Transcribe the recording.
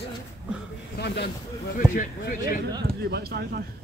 Time done. Switch it, switch it. It's fine, it's fine.